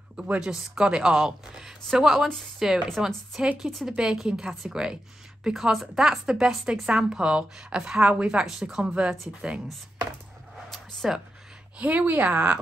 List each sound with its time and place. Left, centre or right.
0.1 s speech: centre
10.7 s a sound: centre
11.8 s speech: right